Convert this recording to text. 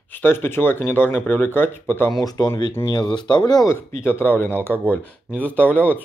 Считаю, что человека не должны привлекать, потому что он ведь не заставлял их пить отравленный алкоголь, не заставлял.